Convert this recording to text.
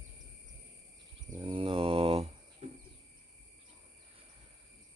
No.